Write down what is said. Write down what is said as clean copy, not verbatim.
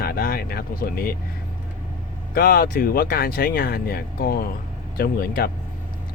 หาได้นะครับ ตรงส่วนนี้ ก็ถือว่าการใช้งานเนี่ยก็ จะเหมือนกับ